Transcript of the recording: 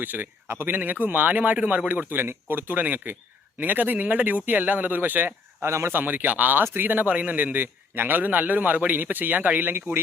ചോദിച്ചത്. അപ്പോൾ പിന്നെ നിങ്ങൾക്ക് മാന്യമായിട്ടൊരു മറുപടി കൊടുത്തൂടെ നിങ്ങൾക്കത് നിങ്ങളുടെ ഡ്യൂട്ടി അല്ല എന്നുള്ളത് ഒരു പക്ഷേ നമ്മൾ സമ്മതിക്കാം. ആ സ്ത്രീ തന്നെ പറയുന്നുണ്ട് എന്ത്, ഞങ്ങളൊരു നല്ലൊരു മറുപടി ഇനിയിപ്പോൾ ചെയ്യാൻ കഴിയില്ലെങ്കിൽ കൂടി.